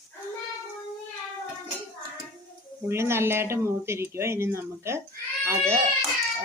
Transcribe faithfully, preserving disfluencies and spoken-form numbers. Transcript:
ഉള്ളി നല്ലതായിട്ട് മൂത്തിരിക്കുക. ഇനി നമുക്ക് അത്.